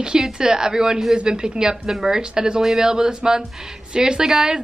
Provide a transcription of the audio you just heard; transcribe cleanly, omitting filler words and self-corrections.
Thank you to everyone who has been picking up the merch that is only available this month. Seriously guys,